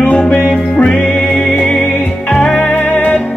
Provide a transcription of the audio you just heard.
You'll be free.